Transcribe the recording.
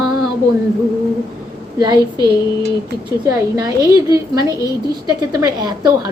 বন্ধু, লাইফে কিচ্ছু চাই না। এই ডিশটা খেতে আমার এত ভালো।